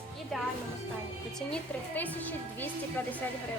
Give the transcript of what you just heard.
В ідеальному стані. По ціні 3250 гривень.